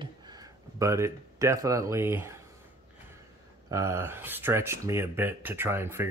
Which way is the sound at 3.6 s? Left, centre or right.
Centre.